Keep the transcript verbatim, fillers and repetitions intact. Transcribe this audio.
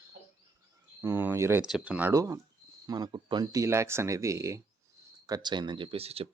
ఈ రైతు చెప్తున్నాడు. మనకు ట్వంటీ ల్యాక్స్ అనేది ఖర్చు అయిందని చెప్పేసి చెప్తున్నాడు.